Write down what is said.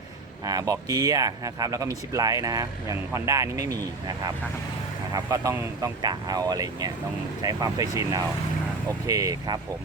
บอกเกียร์นะครับ แล้วก็มี shift light นะฮะอย่าง Honda นี่ไม่มีนะครับ ครับ นะครับ ก็ต้องกะเอาอะไรเงี้ยต้องใช้ความเคยชินเอา โอเคครับผม